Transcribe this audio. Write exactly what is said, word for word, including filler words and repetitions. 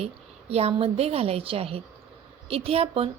यामध्ये घालायचे आहेत. इथे आपण.